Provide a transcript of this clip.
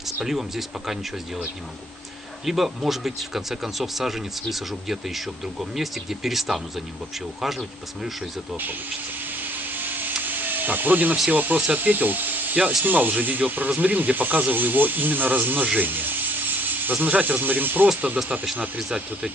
С поливом здесь пока ничего сделать не могу. Либо, может быть, в конце концов, саженец высажу где-то еще в другом месте, где перестану за ним вообще ухаживать и посмотрю, что из этого получится. Так, вроде на все вопросы ответил. Я снимал уже видео про розмарин, где показывал его именно размножение. Размножать розмарин просто, достаточно отрезать вот эти